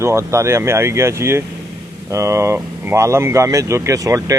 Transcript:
જો અત્યારે અમે આવી ગયા છીએ વાલમ ગામે, જો કે સોલ્ટે.